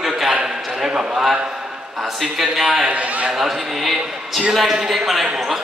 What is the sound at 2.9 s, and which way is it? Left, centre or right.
Speech, right.